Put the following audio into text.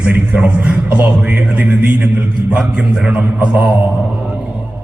മരിക്കണം. അല്ലാഹുവേ, അതിന് നീ ഞങ്ങൾക്ക് ഭാഗ്യം തരണം അല്ലാ.